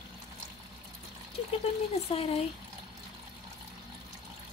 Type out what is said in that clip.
You giving me the side eye?